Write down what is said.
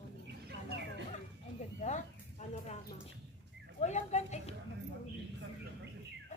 Ang ganda. Panorama. Uy, ang ganda. Ay,